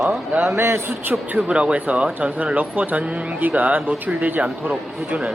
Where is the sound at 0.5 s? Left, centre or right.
Right.